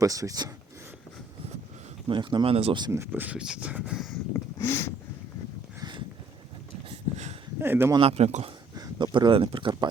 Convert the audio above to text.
Вписується. Ну, як на мене, зовсім не вписується. Йдемо напрямку до Перлини Прикарпаття.